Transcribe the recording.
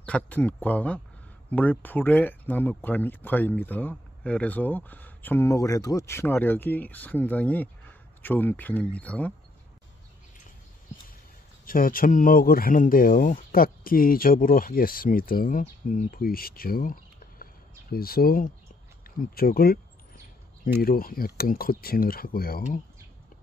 같은 과 물풀의 나무과입니다. 그래서 접목을 해도 친화력이 상당히 좋은 편입니다. 자, 접목을 하는데요. 깎기접으로 하겠습니다. 보이시죠? 그래서 한쪽을 위로 약간 코팅을 하고요.